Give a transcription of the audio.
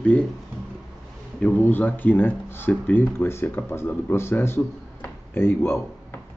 Eu vou usar aqui, né? CP, que vai ser a capacidade do processo, é igual.